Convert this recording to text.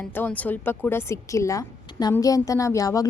ಅಂತ ಒಂದು ಸ್ವಲ್ಪ ಕೂಡ ಸಿಕ್ಕಿಲ್ಲ ನಮಗೆ ಅಂತ. ನಾವು ಯಾವಾಗಲೂ.